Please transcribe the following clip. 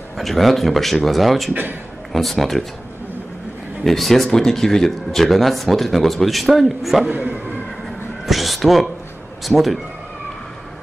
А Джаганнатх, у него большие глаза очень. Он смотрит. И все спутники видят. Джаганнатх смотрит на Господа Чайтанью. Факт. Божество смотрит.